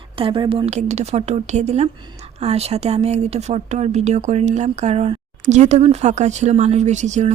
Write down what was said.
তারপরে বোনকে এক দুটো ফটো উঠিয়ে দিলাম, আর সাথে আমি এক দুটো ফটো আর ভিডিও করে নিলাম, কারণ যেহেতু এখন ফাঁকা ছিল, মানুষ বেশি ছিল না।